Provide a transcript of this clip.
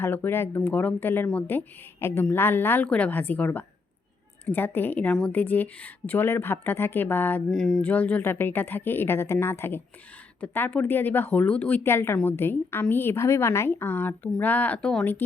ভালো করে একদম গরম তেলের মধ্যে একদম লাল লাল করে ভাজি করবা, যাতে এটার মধ্যে যে জলের ভাবটা থাকে বা জল জল টাইপের এটা থাকে, এটা যাতে না থাকে। তো তারপর দিয়ে দিবা হলুদ ওই তেলটার মধ্যেই। আমি এভাবে বানাই, আর তোমরা তো অনেকেই।